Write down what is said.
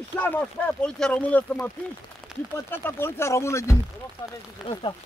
Și am așa poliția română să mă piși și pe toată poliția română din ăsta.